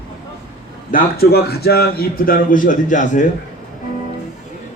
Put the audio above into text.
낙조가 가장 이쁘다는 곳이 어딘지 아세요?